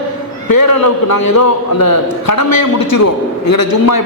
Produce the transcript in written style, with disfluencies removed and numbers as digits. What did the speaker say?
பேரளவுக்கு நாங்கள் ஏதோ அந்த கடமையை முடிச்சிருவோம். எங்களோட ஜும்மா.